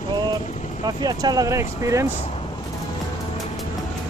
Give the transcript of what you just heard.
और काफ़ी अच्छा लग रहा है एक्सपीरियंस।